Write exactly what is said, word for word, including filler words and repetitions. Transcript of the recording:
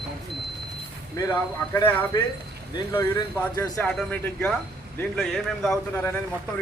మీరు ఆ- అక్కడే ఆపి దీంట్లో యూరిన్ పాస్ చేస్తే ఆటోమేటిక్గా దీంట్లో ఏమేమి తాగుతున్నారు అనేది మొత్తం.